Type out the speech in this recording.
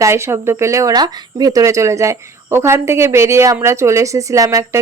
গাড়ির শব্দ পেলে ওরা ভেতরে চলে যায়। ওখান থেকে বেরিয়ে আমরা চলে এসেছিলাম একটা।